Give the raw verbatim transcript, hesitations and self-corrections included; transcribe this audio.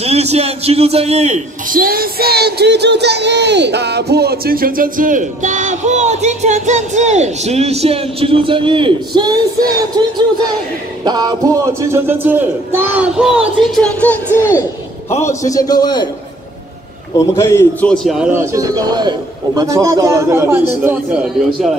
实现居住正义，实现居住正义，打破金权政治，打破金权政治，实现居住正义，实现居住正义，打破金权政治，打破金权政治。好，谢谢各位，我们可以坐起来了。谢谢各位，我们创造了这个历史的一刻，留下来。